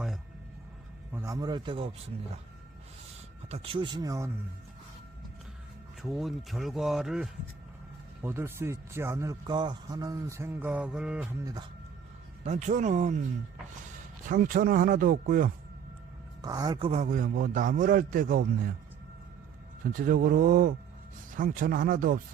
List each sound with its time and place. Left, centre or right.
1.1 s a man's voice: centre
3.5 s speech: right
6.0 s a man's voice: centre
12.5 s a man's voice: right
14.3 s a man's voice: right
16.4 s a man's voice: centre
16.9 s a man's voice: right
19.8 s a man's voice: right